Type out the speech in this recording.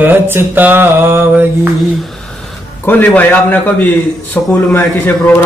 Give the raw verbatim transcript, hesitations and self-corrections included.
पछतावेगी। कोहली भाई, आपने कभी स्कूल में किसी प्रोग्राम।